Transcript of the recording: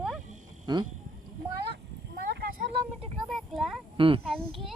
हं? मला कशाला मी तिकडं भेटला? हं. कारण की.